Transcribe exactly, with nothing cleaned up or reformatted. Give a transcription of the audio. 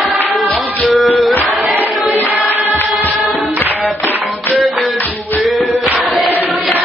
Louange. Alléluia. Il est bon de le louer. Alléluia.